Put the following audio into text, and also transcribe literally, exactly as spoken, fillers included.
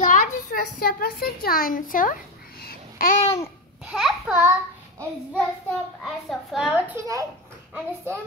George is dressed up as a dinosaur, and Peppa is dressed up as a flower today, and the same.